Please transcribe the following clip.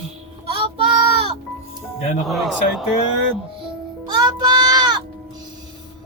Opo! Gaano ka excited? Opo!